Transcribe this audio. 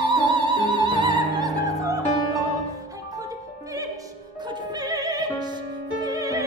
I could finish, could finish, finish.